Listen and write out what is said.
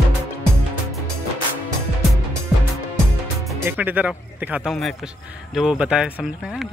एक मिनट इधर आओ, दिखाता हूँ मैं कुछ जो वो बताया, समझ में आया?